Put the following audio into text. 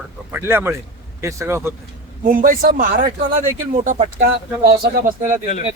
पडल्यामुळे हे सगळं होतं. मुंबईसह महाराष्ट्राला देखील मोठा फटका पावसाचा बसलेला दिसून येतो.